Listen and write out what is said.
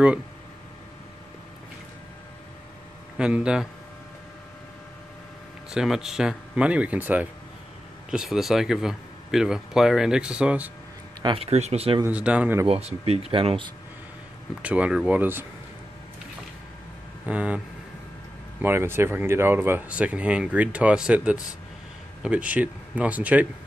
It and see how much money we can save, just for the sake of a bit of a play around exercise. After Christmas and everything's done, I'm going to buy some big panels, 200 watters. Might even see if I can get hold of a second-hand grid tie set that's a bit shit, nice and cheap.